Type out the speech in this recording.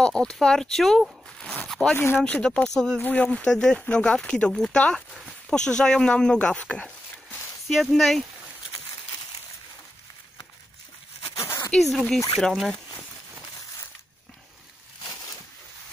Otwarciu ładnie nam się dopasowywują wtedy nogawki do buta, poszerzają nam nogawkę z jednej i z drugiej strony.